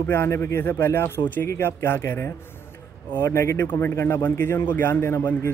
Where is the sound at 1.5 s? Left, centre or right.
Left.